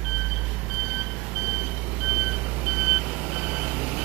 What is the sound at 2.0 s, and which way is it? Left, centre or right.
Beep, centre.